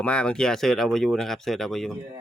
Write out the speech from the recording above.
มาบางเทียเสิร์ชเอาบ่อยู่นะครับเสิร์ชเอาบ่อยู่